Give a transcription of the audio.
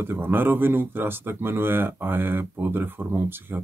Na rovinu, která se tak jmenuje a je pod reformou psychiatrické.